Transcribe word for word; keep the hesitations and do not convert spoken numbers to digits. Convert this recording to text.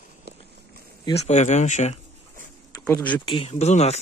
Już pojawiają się podgrzybki brunatne.